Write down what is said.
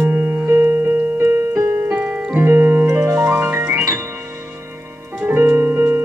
(no speech)